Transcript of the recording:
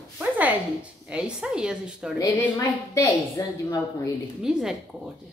Pois é, gente. É isso aí as histórias. Levei mais de 10 anos de mal com ele. Misericórdia.